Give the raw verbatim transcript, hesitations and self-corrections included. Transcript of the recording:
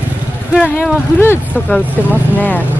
ここら辺はフルーツとか売ってますね。